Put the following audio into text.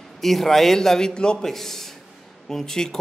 Israel David López, un chico.